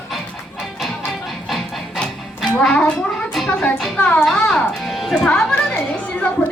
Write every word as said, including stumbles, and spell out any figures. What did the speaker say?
와, 뽀로로 기타 잘 친다. 자, 다음으로는 실로폰.